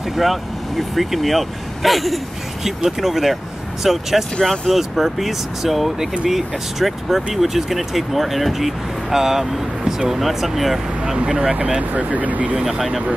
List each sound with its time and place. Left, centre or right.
0.1 s speech: centre
11.9 s speech: right
12.6 s speech: centre